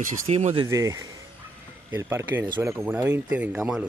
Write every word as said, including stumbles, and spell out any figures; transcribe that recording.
Insistimos desde el Parque Venezuela Comuna veinte, vengamos a los